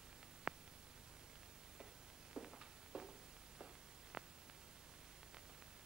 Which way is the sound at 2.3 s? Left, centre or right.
Centre.